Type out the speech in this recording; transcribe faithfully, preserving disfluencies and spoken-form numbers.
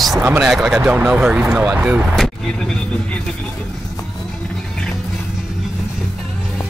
I'm gonna act like I don't know her, even though I do.